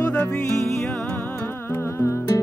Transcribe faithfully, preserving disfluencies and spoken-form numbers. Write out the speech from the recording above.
Todavía.